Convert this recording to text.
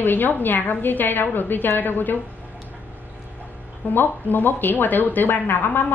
Bị nhốt nhà không chứ Chay đâu được đi chơi đâu cô chú. Mai mốt chuyển qua tiểu bang nào ấm ấm.